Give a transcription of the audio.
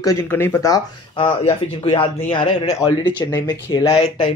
जिनको नहीं पता या फिर जिनको याद नहीं आ रहा है, उन्होंने ऑलरेडी चेन्नई में खेला है एक टाइम।